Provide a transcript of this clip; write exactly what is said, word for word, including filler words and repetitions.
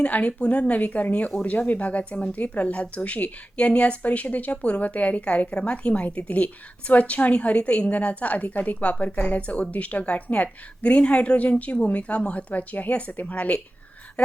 आणि पुनर्नवीकरणीय ऊर्जा विभागाचे मंत्री प्रल्हाद जोशी यांनी आज परिषदेच्या पूर्वतयारी कार्यक्रमात ही माहिती दिली. स्वच्छ आणि हरित इंधनाचा अधिकाधिक वापर करण्याचं उद्दिष्ट गाठण्यात ग्रीन हायड्रोजनची भूमिका महत्वाची आहे, असं ते म्हणाले.